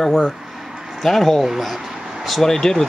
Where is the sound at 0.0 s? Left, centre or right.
Centre.